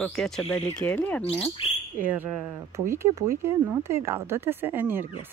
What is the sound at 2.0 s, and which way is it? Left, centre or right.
Speech, centre.